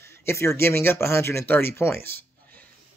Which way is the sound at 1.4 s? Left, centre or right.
Left.